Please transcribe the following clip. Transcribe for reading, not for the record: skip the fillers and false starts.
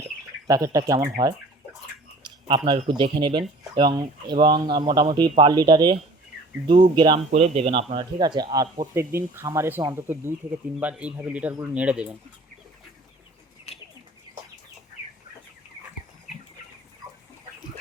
প্যাকেটটা কেমন হয় আপনারা একটু দেখে নেবেন। এবং মোটামুটি পার লিটারে 2 গ্রাম করে দেবেন আপনারা, ঠিক আছে। আর প্রত্যেক দিন খামার এসে অন্তত 2 থেকে 3 বার এইভাবে লিটারগুলো নেড়ে দেবেন।